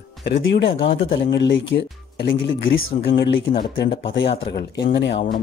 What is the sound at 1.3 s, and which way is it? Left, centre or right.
Speech, left.